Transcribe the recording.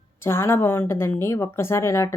చాలా బాగుంటుందండి. ఒక్కసారి ఇలా.